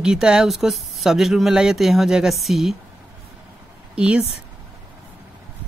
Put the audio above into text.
गीता है उसको सब्जेक्ट रूप में लाइए तो यहाँ हो जाएगा she is.